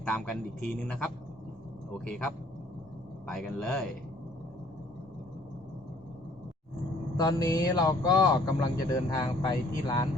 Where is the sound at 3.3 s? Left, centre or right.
Centre.